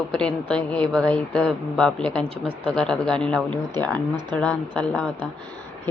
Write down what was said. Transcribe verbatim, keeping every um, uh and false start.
तोपर्यंत हे बघा, इथं बापलेकांची मस्त घरात गाणी लावली होती आणि मस्त डान्स चालला होता.